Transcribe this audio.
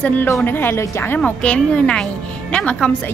Xinh luôn thì có thể lựa chọn cái màu kem như này. Nếu mà không sử.